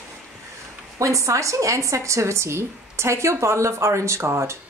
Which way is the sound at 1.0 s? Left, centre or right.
Right.